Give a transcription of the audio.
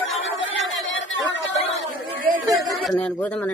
నేను గోధుమ.